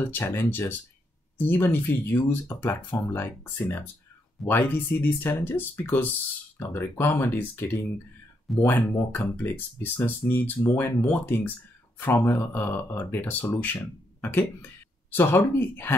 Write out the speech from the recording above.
Challenges, even if you use a platform like Synapxe. Why we see these challenges? Because now the requirement is getting more and more complex. Business needs more and more things from a data solution. Okay, so how do we